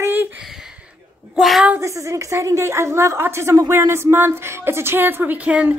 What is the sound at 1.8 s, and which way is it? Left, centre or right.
A woman's voice, right.